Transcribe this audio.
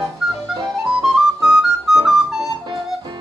(no speech)